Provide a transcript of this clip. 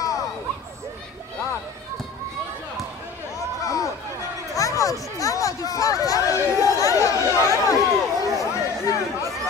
წამოდი, წამოდი, წამოდი, წამოდი.